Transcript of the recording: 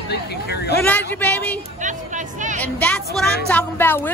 Who loves you, baby? That's what I said. And that's what I'm talking about.